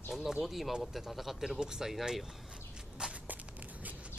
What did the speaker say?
こんなボディ守って戦ってるボクサーいないよ。